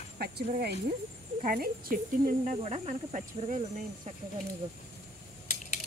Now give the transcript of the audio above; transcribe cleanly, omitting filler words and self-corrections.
పచ్చిమిరకాయలు. కానీ చెట్టు నిండా కూడా మనకు పచ్చిమిరకాయలు ఉన్నాయండి చక్కగా. నీకు.